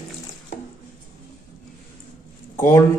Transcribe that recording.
Col.